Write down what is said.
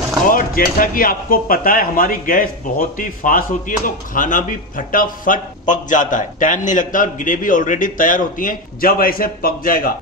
और जैसा कि आपको पता है हमारी गैस बहुत ही फास्ट होती है, तो खाना भी फटाफट पक जाता है, टाइम नहीं लगता और ग्रेवी ऑलरेडी तैयार होती है। जब ऐसे पक जाएगा।